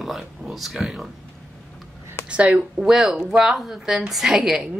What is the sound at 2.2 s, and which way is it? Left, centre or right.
Speech, centre.